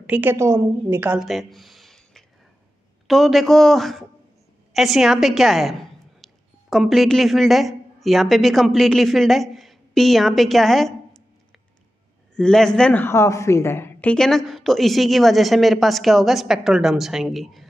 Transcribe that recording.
ठीक है, तो हम निकालते हैं। तो देखो एस यहाँ पे क्या है, कंप्लीटली फिल्ड है, यहाँ पे भी कंप्लीटली फिल्ड है। पी यहाँ पे क्या है, less than half filled है, ठीक है ना। तो इसी की वजह से मेरे पास क्या होगा, स्पेक्ट्रल टर्म्स आएंगी।